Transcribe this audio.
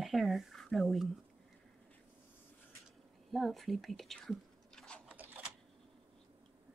Hair flowing. Lovely picture.